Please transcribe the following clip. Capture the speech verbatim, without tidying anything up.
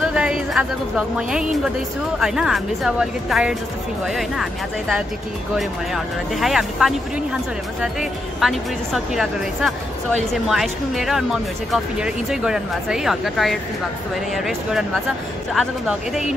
Guys, आजको vlog म यहीँ इन्ड गर्दैछु होइन। हामीले चाहिँ अब अलिकति टायर्ड जस्तो फिल भयो होइन। हामी आज यता त्यो के के गऱ्यौँ भनेर हजुरलाई देखाएँ। हामीले पानीपुरी पनि खान्छौँ भनेर बसेर थिएँ, पानीपुरी चाहिँ सकिरहेको रहेछ। सो अहिले चाहिँ म आइसक्रिम लिएर अनि मम्मीहरू चाहिँ कफी लिएर इन्जोय गरिरहनु भएको छ है। हल्का टायर्ड फिल भएको जस्तो भएर यहाँ रेस्ट गरिरहनु भएको छ। सो आजको भ्लग यतै इन्ड।